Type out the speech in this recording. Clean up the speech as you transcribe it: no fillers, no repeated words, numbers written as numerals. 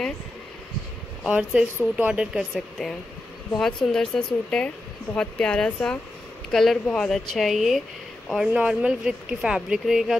हैं और सिर्फ सूट ऑर्डर कर सकते हैं। बहुत सुंदर सा सूट है, बहुत प्यारा सा, कलर बहुत अच्छा है ये, और नॉर्मल विड्थ की फैब्रिक रहेगा।